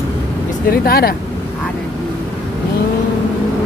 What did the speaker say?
Istri ta ada? Ada ji.